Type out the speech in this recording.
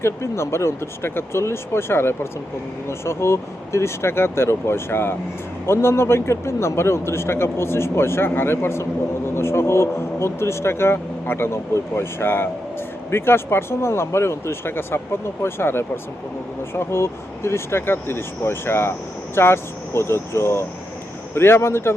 Pin নাম্বারে 29 টাকা 40 পয়সা, 2.5% প্রণোদনা সহ 30 টাকা 13 পয়সা। অন্যান্য ব্যাংকের পিন নাম্বারে 29 টাকা 25 পয়সা, 2.5% প্রণোদনা সহ 29 টাকা 98 পয়সা। বিকাশ পার্সোনাল নাম্বারে 29 টাকা 56 পয়সা, 2.5% প্রণোদনা সহ 30 টাকা 30 পয়সা। চার্জ প্রযোজ্য। রিয়া মানি।